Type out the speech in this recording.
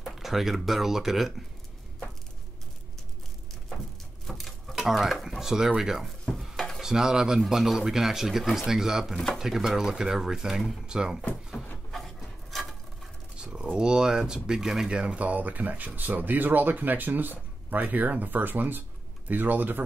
Try to get a better look at it. All right, so there we go. So now that I've unbundled it, we can actually get these things up and take a better look at everything. So let's begin again with all the connections. So these are all the connections right here, the first ones. These are all the different